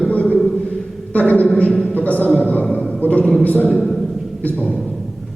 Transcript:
Такое, говорит, так и напишем. Только самое главное, вот то, что написали, исполнять.